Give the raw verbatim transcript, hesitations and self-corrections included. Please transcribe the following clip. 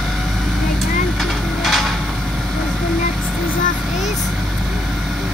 מ'גייט אריינקוקן וואס די נעקסטע זאך איז.